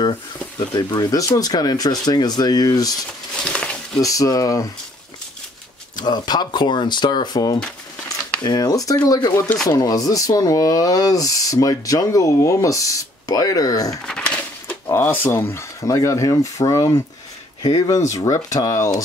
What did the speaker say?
That they breed. This one's kind of interesting, as they used this popcorn styrofoam. And let's take a look at what this one was. This one was my Jungle Woma spider. Awesome. And I got him from Haven's Reptiles.